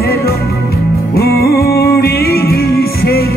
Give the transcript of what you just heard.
우리 인생.